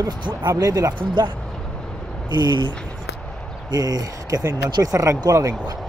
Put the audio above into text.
Hablé de la funda y que se enganchó y se arrancó la lengua.